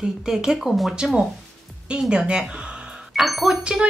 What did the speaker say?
ていて、結構持ちもいいんだよね。あ、こっちの